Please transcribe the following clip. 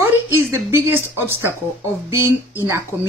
What is the biggest obstacle of being in a community?